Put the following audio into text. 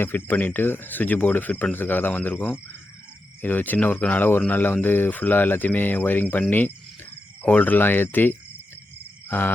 Fit பண்ணிவிட்டு சுவிட்ச் board fit பண்ணுறதுக்காக தான் வந்திருக்கோம். இது ஒரு சின்ன ஒர்க்குனால ஒரு நாளில் வந்து ஃபுல்லாக எல்லாத்தையுமே ஒயரிங் பண்ணி ஹோல்டர்லாம் ஏற்றி.